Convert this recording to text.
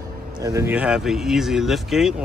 And then you have a easy lift gate.